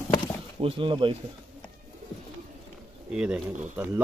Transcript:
पूछ लेना भाई से। ये देखें कबूतर।